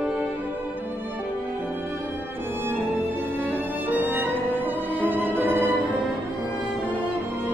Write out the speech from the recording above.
(no speech)